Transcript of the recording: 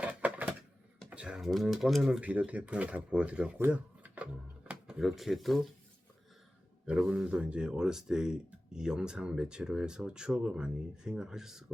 자, 오늘 꺼내놓은 비디오 테이프는 다 보여드렸고요. 이렇게 또 여러분들도 이제 어렸을 때 이 영상 매체로 해서 추억을 많이 생각하셨을